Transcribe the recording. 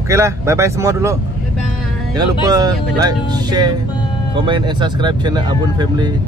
Okeylah, bye-bye semua dulu. Bye-bye. Jangan lupa like, share, comment and subscribe channel Abun Family.